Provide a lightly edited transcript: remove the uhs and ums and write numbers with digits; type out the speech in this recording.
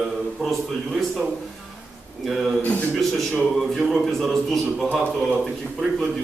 Просто юристам. Тим більше, що в Європі зараз дуже багато таких прикладів.